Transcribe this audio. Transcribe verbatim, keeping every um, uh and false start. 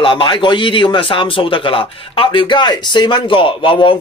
嗱，買過依啲咁嘅三蘇得㗎啦。鴨寮街四蚊個，話旺。